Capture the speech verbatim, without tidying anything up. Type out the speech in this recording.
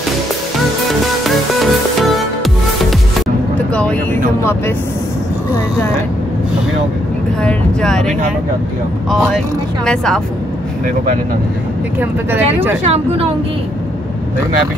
तो गाइस हम वापस घर जा रहे हैं, घर जा रहे हैं और मैं साफ हूँ। मेरे को पहले नहाने देना क्योंकि हम पे कलर नहीं चढ़। मैं शाम को नहाऊंगी। नहीं मैं भी।